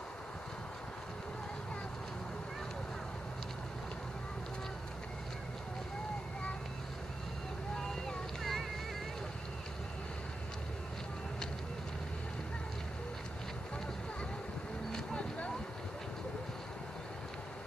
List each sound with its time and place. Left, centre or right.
7.9 s boat: centre
14.9 s vehicle: centre